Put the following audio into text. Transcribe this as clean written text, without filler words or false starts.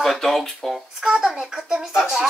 A dog's paw. スカートめくってみせて。